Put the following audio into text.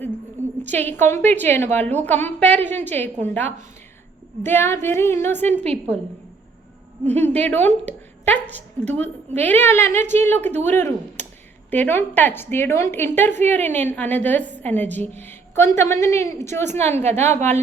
Compete చేయని వాళ్ళు, comparison చేయకుండా, they are very innocent people. They don't touch. వేరే వాళ్ళ ఎనర్జీలోకి దూరరు. They don't touch, they don't interfere in another's energy. కొంతమంది నేను చూస్తున్నాను కదా, వాళ్ళు.